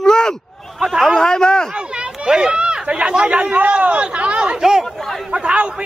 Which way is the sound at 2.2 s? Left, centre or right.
Right.